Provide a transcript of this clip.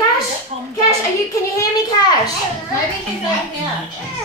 Cash, can you hear me, Cash? Maybe he's over here.